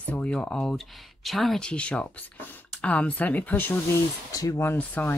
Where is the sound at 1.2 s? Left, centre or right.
Centre.